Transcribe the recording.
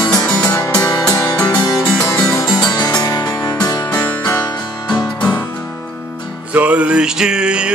Soll ich dir